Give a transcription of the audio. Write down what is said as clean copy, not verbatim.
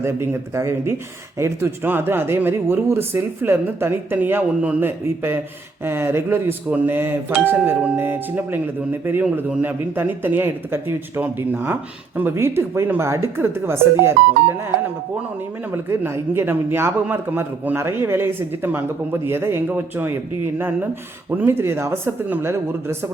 அப்படிங்கிறதுக்காக வேண்டி எடுத்து வச்சிட்டோம். அது அதே மாதிரி ஒரு ஒரு செல்ஃபில் இருந்து தனித்தனியாக ஒன்று ஒன்று, இப்போ ரெகுலர் யூஸ்க்கு ஒன்று, ஃபங்க்ஷன் வேறு ஒன்று, சின்ன பிள்ளைங்களுக்கு ஒன்று, பெரியவங்களுக்கு ஒன்று அப்படின்னு தனித்தனியாக எடுத்து கட்டி வச்சிட்டோம் அப்படின்னா நம்ம வீட்டுக்கு போய் நம்ம அடுக்கிறதுக்கு வசதியாக இருக்கும். இல்லைன்னா நம்ம போன உடனேயுமே நம்மளுக்கு இங்கே நம்ம ஞாபகமாக இருக்க மாதிரி இருக்கும். நிறைய வேலையை செஞ்சுட்டு நம்ம அங்கே போகும்போது எதை எங்கே வச்சோம், எப்படி என்னன்னு ஒன்றுமே தெரியாது. அவசரத்துக்கு நம்மளால ஒரு ட்ரெஸ்ஸை.